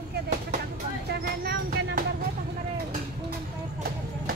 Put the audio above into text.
उनके देखा कहाँ पहुँचा है ना, उनका नंबर है तो हमारे पूनम पे।